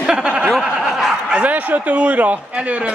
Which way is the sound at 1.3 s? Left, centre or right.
Right.